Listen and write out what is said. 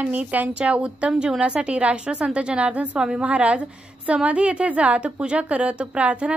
त्यांच्या उत्तम जीवनासाठी राष्ट्रसंत जनार्दन स्वामी महाराज समाधी येथे जात पूजा करत प्रार्थना.